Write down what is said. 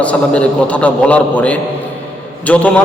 সাল্লামের এই কথাটা বলার পরে যত